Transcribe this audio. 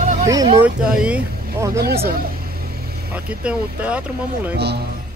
De noite aí, organizando. Aqui tem o Teatro Mamulengo.